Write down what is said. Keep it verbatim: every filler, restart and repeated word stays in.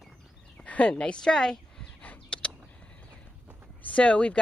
Nice try. So we've got